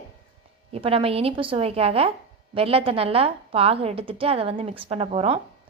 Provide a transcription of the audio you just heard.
இப்போ நம்ம இனிப்பு சுவைக்காக வெல்லத்தை நல்லா பாகு எடுத்துகிட்டு அதை வந்து மிக்ஸ் பண்ண போகிறோம்.